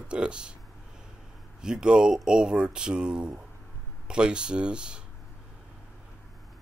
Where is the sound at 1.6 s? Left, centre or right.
Centre.